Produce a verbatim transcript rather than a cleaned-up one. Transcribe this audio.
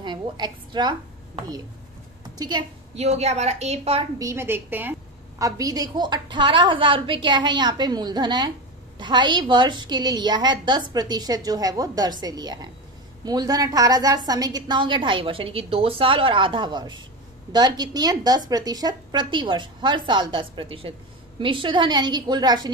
है वो एक्स्ट्रा दिए। ठीक है, ये हो गया हमारा ए पार्ट। बी में देखते हैं। अब बी देखो, अट्ठारह हजार रुपए क्या है यहाँ पे मूलधन है, ढाई वर्ष के लिए लिया है, दस प्रतिशत जो है वो दर से लिया है। मूलधन अठारह हजार, समय कितना हो गया ढाई वर्ष, यानी कि दो साल और आधा वर्ष। दर कितनी है दस प्रतिशत प्रति वर्ष, हर साल दस प्रतिशत। मिश्रधन यानी कि कुल राशि।